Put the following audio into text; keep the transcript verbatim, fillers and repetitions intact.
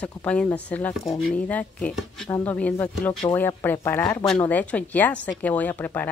Acompáñenme a hacer la comida, que ando viendo aquí lo que voy a preparar. Bueno, de hecho ya sé que voy a preparar.